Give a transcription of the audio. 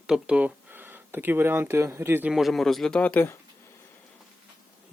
Тобто такі варіанти різні можемо розглядати.